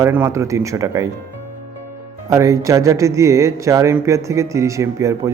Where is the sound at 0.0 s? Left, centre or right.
Centre.